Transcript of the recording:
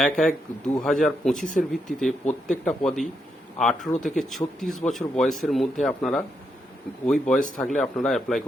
1/1/2025-এর ভিত্তিতে প্রত্যেকটা পদই 18 থেকে 36 বছর বয়সের মধ্যে আপনারা ওই বয়স থাকলে আপনারা অ্যাপ্লাই।